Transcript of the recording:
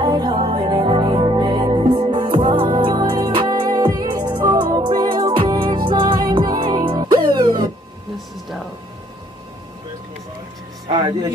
This is dope. All right, yeah.